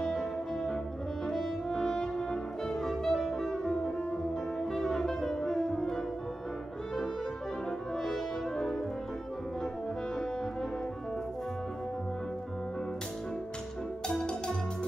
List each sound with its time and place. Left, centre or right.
0.0 s music: centre
8.0 s french horn: centre
14.0 s music: centre